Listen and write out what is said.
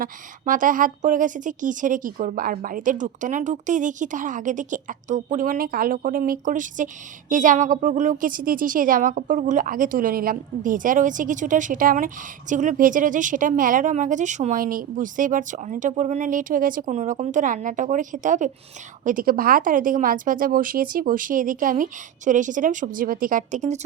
মাথায় হাত পড়ে গেছে যে কী ছেড়ে কী করবো। আর বাড়িতে ঢুকতে না ঢুকতেই দেখি তার আগে দেখি এত পরিমাণে কালো করে মেঘ করে এসেছে, যে জামা কাপড়গুলো কেচে দিয়েছি সেই জামা কাপড়গুলো আগে তুলে নিলাম। ভেজা রয়েছে কিছুটা, সেটা মানে যেগুলো ভেজা রয়েছে সেটা মেলারও আমার কাছে সময় নেই, বুঝতেই পারছো অনেকটা পরিমাণে লেট হয়ে গেছে। কোনো রকম তো রান্নাটা করে খেতে হবে। ওইদিকে ভাত আর ওইদিকে মাছ ভাজা বসিয়েছি, বসিয়ে এদিকে আমি চলে এসেছিলাম সবজিপাতি কাটতে, কিন্তু।